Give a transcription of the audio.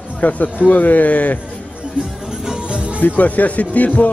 Calzature di qualsiasi tipo.